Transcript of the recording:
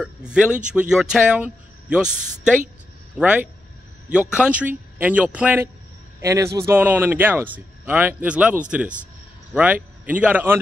Village, with your town, your state, right? Your country and your planet, and it's what's going on in the galaxy, all right? There's levels to this, right? And you got to